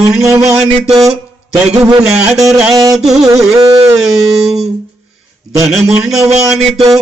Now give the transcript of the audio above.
ఉన్నవానితో తగువులాడరాదు, ధనమున్నవానితో.